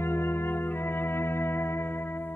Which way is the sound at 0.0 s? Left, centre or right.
Left.